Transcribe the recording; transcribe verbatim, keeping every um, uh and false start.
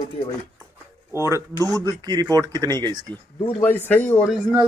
है भाई। और दूध की रिपोर्ट कितनी गई इसकी? दूध भाई सही ओरिजिनल।